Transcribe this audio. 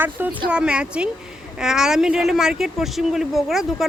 তো ছোঁয়া ম্যাচিং, আলামিন রেলওয়ে মার্কেট, পশ্চিমগলি, বগুড়া। দোকান।